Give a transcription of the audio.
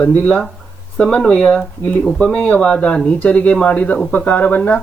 ಬಂದಿಲ್ಲ. ಸಮನ್ವಯ, ಇಲ್ಲಿ ಉಪಮೇಯವಾದ ನೀಚರಿಗೆ ಮಾಡಿದ ಉಪಕಾರವನ್ನ.